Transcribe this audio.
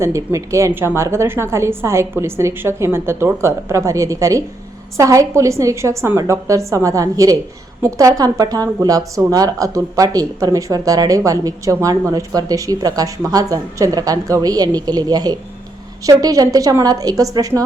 संदीप मिटके यांच्या मार्गदर्शनाखाली सहाय्यक पोलीस निरीक्षक हेमंत तोडकर, प्रभारी अधिकारी सहाय्यक पोलीस निरीक्षक डॉक्टर समाधान हिरे, मुख्तार खान पठाण, गुलाब सोनार, अतुल पाटील, परमेश्वर दराडे, वाल्मिक चव्हाण, मनोज परदेशी, प्रकाश महाजन, चंद्रकांत गवळी यांनी केलेली आहे. शेवटी जनतेच्या मनात एकच प्रश्न.